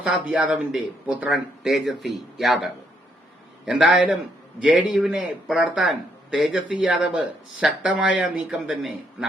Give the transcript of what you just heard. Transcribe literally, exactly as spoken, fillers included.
പ്രസാദ് യാദവിന്റെ പുത്രൻ തേജസ്വി യാദവ്. എന്തായാലും ജെ ഡി യുവിനെ പിളർത്താൻ തേജസ്വി യാദവ് ശക്തമായ നീക്കം തന്നെ.